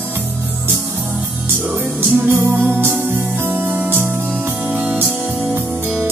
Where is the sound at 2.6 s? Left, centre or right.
Right.